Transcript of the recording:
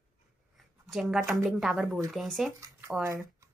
Jenga tumbling tower बोलते हैं इसे। और।